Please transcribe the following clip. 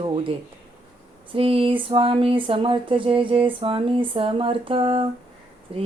होऊ देत. श्री स्वामी समर्थ. जय जय स्वामी समर्थ. श्री.